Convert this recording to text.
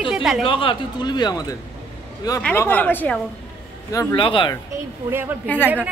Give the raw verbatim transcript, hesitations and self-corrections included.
তুই ব্লগার, তুই তুলবি আমাদের। You are blogger, আমি কোলে বসে যাবো। You are blogger. এই পড়ে আবার ভেঙে যাবে।